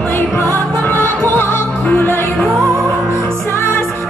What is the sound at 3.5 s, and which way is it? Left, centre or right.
Music, left.